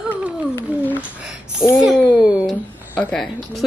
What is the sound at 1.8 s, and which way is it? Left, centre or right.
Speech, centre.